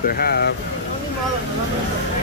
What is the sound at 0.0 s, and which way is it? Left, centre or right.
Speech, left.